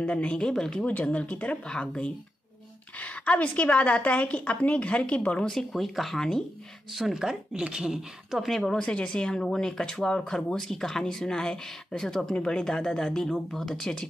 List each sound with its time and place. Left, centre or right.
0.0 s speech: left
1.1 s a woman's voice: left
3.0 s a woman's voice: left
5.4 s speech: centre
6.1 s speech: centre
6.9 s speech: centre
7.2 s speech: centre
8.5 s speech: centre
8.7 s speech: left